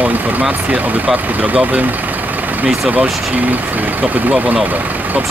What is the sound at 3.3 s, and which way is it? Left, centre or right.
Speech, right.